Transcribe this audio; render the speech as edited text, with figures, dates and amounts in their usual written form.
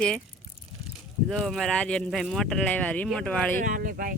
છે. જો અમારા આર્યનભાઈ મોટર લાવ્યા રિમોટ વાળી. હાલે ભાઈ.